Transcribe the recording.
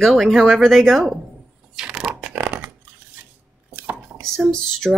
Going however they go. Some